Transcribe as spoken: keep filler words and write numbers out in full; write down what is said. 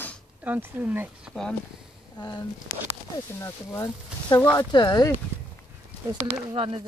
On to the next one. Um, there's another one. So what I do, there's a little runner.